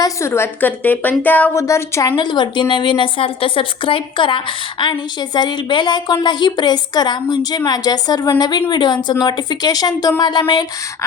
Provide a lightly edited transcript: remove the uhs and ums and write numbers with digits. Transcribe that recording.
सुरुवात करते, पण त्या अगोदर चॅनलवरती नवीन असाल तर सबस्क्राईब करा आणि शेजारील बेल आयकॉनलाही प्रेस करा, म्हणजे माझ्या सर्व नवीन व्हिडिओंचं नोटिफिकेशन तुम्हाला मिळेल.